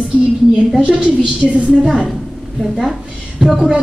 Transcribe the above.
I Binienda rzeczywiście zeznawali, prawda?